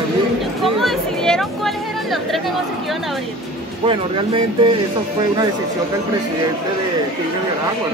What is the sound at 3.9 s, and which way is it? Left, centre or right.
Speech, centre.